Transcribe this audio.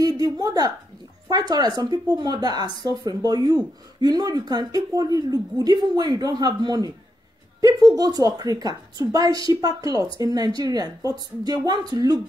The mother, quite alright, some people mother are suffering, but you know you can equally look good even when you don't have money. People go to Okrika to buy cheaper clothes in Nigeria, but they want to look